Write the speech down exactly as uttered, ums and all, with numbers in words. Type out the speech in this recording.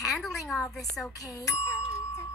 Handling all this okay?